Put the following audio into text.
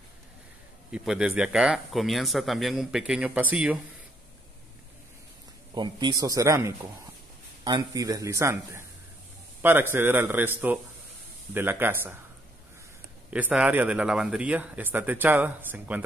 Y pues desde acá comienza también un pequeño pasillo con piso cerámico antideslizante para acceder al resto de la casa. Esta área de la lavandería está techada, se encuentra.